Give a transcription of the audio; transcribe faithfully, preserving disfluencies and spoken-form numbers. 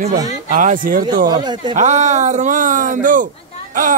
Ah, es cierto. Armando.